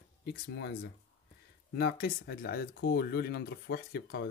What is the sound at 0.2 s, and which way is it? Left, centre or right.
Speech, left.